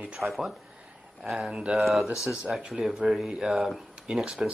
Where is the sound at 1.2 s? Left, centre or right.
Centre.